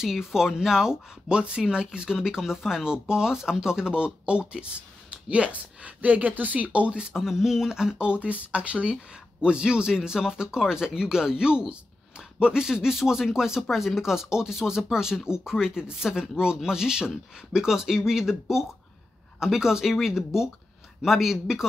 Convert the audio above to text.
See for now, but seem like he's gonna become the final boss. I'm talking about Otis. Yes, they get to see Otis on the moon, and Otis actually was using some of the cards that Yugel used. But this wasn't quite surprising because Otis was the person who created the Seventh Road Magician, because he read the book, and because he read the book, maybe because